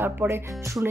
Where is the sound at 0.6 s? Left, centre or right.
Right.